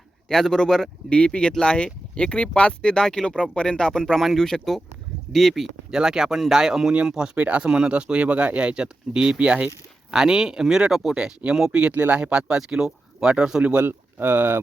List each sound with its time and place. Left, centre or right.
0.3 s speech: centre
1.1 s speech: left; by 5.6 s centre
5.9 s speech: centre
7.3 s speech: right
11.9 s speech: right
12.2 s speech: centre
13.8 s speech: right